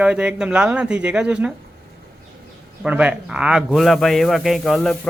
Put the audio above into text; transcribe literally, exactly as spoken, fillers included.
હોય તો એકદમ લાલ ના થઈ જાય કા જોશના? પણ ભાઈ, આ ગોલાભાઈ એવા કંઈક અલગ.